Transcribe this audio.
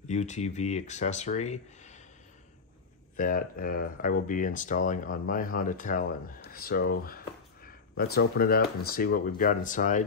UTV accessory that I will be installing on my Honda Talon. So let's open it up and see what we've got inside.